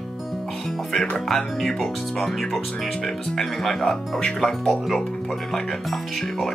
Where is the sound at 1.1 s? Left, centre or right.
Centre.